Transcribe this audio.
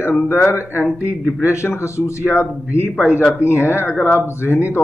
अंदर anti depression खसूसियात भी पाई जाती हैं। अगर आप ज़हनी तौर